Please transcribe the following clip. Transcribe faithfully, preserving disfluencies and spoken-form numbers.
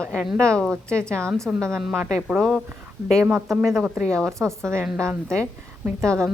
ఎండ వచ్చే ఛాన్స్ ఉండదన్నమాట. ఎప్పుడో డే మొత్తం మీద ఒక త్రీ అవర్స్ వస్తుంది ఎండ, అంతే. మిగతా అదంతా.